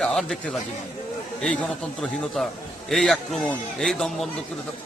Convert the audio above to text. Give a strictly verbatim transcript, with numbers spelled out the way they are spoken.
আর দেখতে রাজি নয়। এই গণতন্ত্রহীনতা, এই আক্রমণ, এই দমবন্ধ করে।